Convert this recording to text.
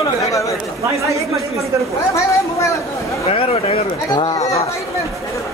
Tiger. हाँ।